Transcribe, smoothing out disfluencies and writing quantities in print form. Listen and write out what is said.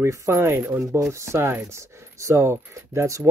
Refined on both sides. So that's